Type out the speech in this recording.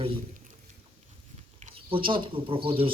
Спочатку проходив.